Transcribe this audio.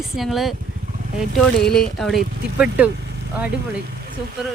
ഞങ്ങൾ ഏറ്റവും ഒടുവിൽ അവിടെ എത്തിപ്പെട്ടു. അടിപൊളി, സൂപ്പർ.